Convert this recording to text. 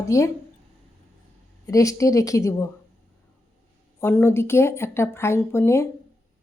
দিয়ে রেস্টে রেখে দিব। অন্যদিকে একটা ফ্রাইং প্যানে।